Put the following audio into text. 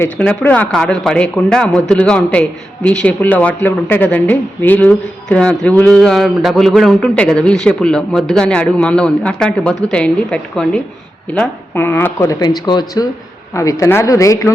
తెచ్చుకున్నప్పుడు ఆ కాడలు పడేయకుండా మొద్దులుగా ఉంటాయి. వి షేపుల్లో వాటిలో కూడా ఉంటాయి కదండి. వీలు త్రివులు డబ్బులు కూడా ఉంటుంటాయి కదా వీల్ షేపుల్లో, మొద్దుగానే అడుగు మందం ఉంది, అట్లాంటివి బతుకుతాయండి. పెట్టుకోండి. ఇలా మనం ఆకుకూరలు పెంచుకోవచ్చు. ఆ విత్తనాలు రేట్లు.